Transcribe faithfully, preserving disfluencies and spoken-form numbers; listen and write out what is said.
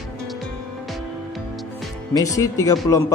Messi, tiga puluh empat.